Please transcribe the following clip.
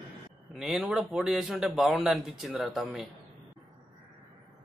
నేను కూడా పోటీ చేసి ఉంటే బాగుండు అనిపించిందిరా తమ్మి.